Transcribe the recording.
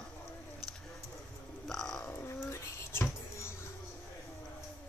Ball.